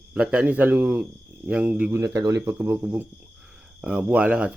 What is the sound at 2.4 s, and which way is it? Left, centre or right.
Speech, right.